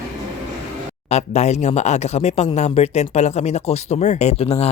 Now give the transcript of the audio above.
At dahil nga maaga kami, pang number 10 pa lang kami na customer. Eto na nga.